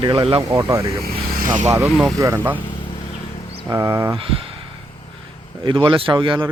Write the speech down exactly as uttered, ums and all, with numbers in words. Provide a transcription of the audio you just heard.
വണ്ടികളെല്ലാം auto ആയിരിക്കും. അപ്പോൾ അതൊന്നും നോക്കി വരണ്ട. ആ, ഇതുപോലെ സ്റ്റൗ ഗാലറി.